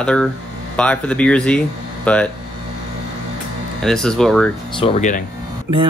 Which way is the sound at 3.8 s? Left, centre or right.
Centre.